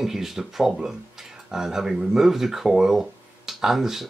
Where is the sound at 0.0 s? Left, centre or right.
Centre.